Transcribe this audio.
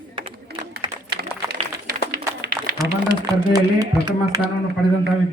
ಪ್ರಬಂಧ ಸ್ಪರ್ಧೆಯಲ್ಲಿ ಪ್ರಥಮ ಸ್ಥಾನವನ್ನು ಪಡೆದಂತಹ.